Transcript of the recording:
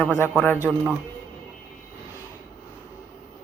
ভাজা করার জন্য।